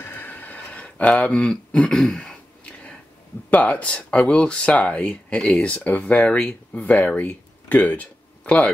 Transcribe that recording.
But I will say it is a very, very good close.